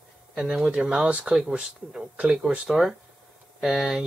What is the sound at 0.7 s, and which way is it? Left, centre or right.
Speech, centre.